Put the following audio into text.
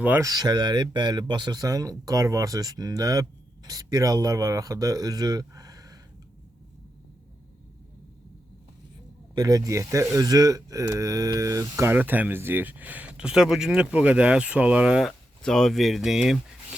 Var şüşələri, bəli, basırsan, qar varsa üstündə, spirallar var arxada, özü belə deyək də, özü qarı təmizləyir. Dostlar, bu günlük bu qədər. Suallara cavab verdim.